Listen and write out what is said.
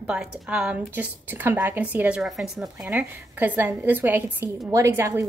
But just to come back and see it as a reference in the planner, because then this way I could see what exactly